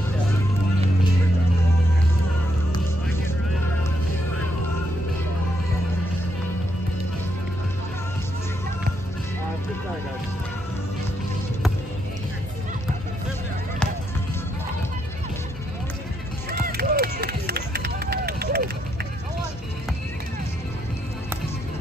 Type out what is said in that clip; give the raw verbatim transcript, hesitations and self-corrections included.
Uh, good try, guys.